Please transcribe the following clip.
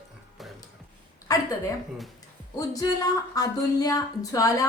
അടുത്തത് ഉജ്ജ്വല, അതുല്യ, ജ്വാല.